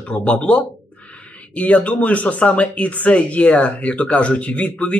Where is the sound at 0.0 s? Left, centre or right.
Left.